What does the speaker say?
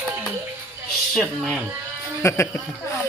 Shit, man.